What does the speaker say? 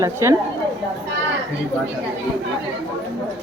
Collection.